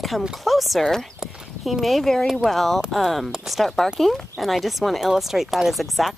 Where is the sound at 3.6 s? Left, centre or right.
Centre.